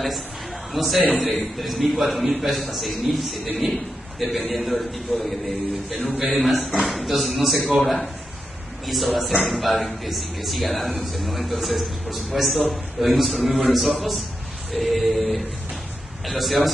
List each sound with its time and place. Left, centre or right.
0.7 s speech: centre
5.9 s speech: centre